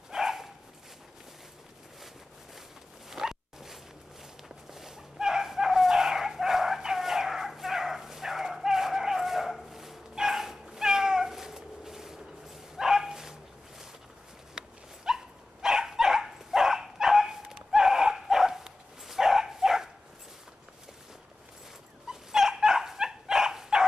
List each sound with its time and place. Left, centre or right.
0.1 s dog: centre
3.1 s dog: centre
4.7 s chicken: centre
10.1 s cat: centre
12.7 s dog: centre
15.1 s dog: centre
22.0 s dog: centre